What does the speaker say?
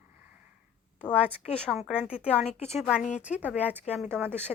তো আজকে সংক্রান্তিতে অনেক কিছু বানিয়েছি, তবে আজকে আমি তোমাদের সাথে